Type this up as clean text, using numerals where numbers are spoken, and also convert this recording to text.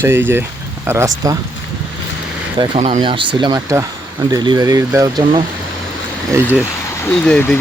এই যে রাস্তা। তো এখন আমি আসছিলাম একটা ডেলিভারি দেওয়ার জন্য। এই যে এদিকে।